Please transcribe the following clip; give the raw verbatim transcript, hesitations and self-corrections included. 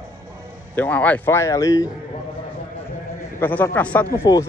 Tem uma Wi-Fi ali. O pessoal tá cansado com força.